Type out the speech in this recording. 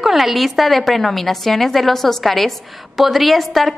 Con la lista de prenominaciones de los Óscares, podría estar.